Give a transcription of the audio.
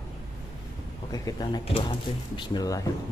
Oke, kita naik perlahan cuy. Bismillahirrahmanirrahim.